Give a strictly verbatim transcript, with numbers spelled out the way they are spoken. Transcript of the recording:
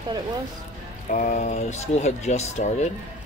That it was? Uh, school had just started.